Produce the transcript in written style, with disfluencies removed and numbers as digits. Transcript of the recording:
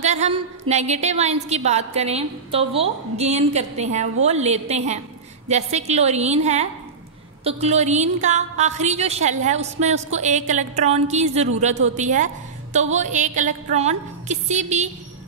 अगर हम negative ions की बात करें तो वो गेन करते हैं, वो लेते हैं। जैसे क्लोरीन है तो क्लोरीन का आखिरी जो शेल है उसमें उसको एक इलेक्ट्रॉन की ज़रूरत होती है, तो वो एक इलेक्ट्रॉन किसी भी